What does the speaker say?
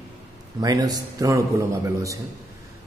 -3 coulomb આપેલો છે.